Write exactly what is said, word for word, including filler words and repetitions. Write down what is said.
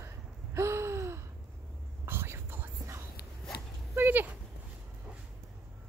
Oh, you're full of snow. Look at you.